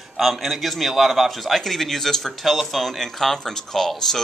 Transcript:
And it gives me a lot of options. I can even use this for telephone and conference calls. So